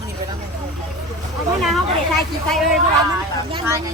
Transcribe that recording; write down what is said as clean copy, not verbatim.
เอามานะเขาก็ได้ถ่ายคลิปไปเอ้ยเพราะว่ามันสัญญาณบ่มี